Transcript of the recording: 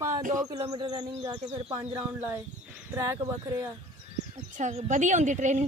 2 kilometre running जाके फिर 5 round लाए, ट्रैक बक्खरे आ। अच्छा, बधिया होंदी ट्रेनिंग?